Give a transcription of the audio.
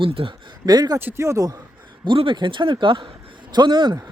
문득 매일같이 뛰어도 무릎에 괜찮을까? 저는.